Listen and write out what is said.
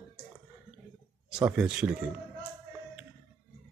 صافي هادشي اللي كاين.